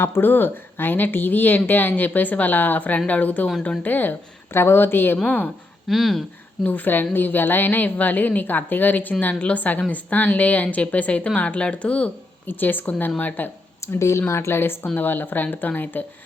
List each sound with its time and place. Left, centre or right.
0.0 s speech: left
5.9 s speech: centre
6.7 s speech: left
13.8 s speech: left